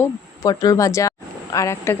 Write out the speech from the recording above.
পটল ভাজা আর একটা।